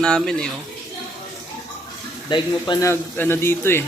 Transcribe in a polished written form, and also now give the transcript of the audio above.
Namin eh, oh. Daig mo pa nag, ano dito eh.